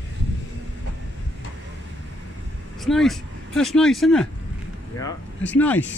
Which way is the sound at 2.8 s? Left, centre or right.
Centre.